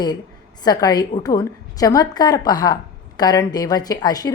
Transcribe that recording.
सकाळी उठून चमत्कार पहा, कारण देवाचे आशीर्वाद.